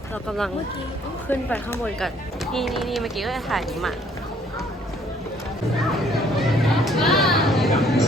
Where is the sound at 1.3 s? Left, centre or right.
Centre.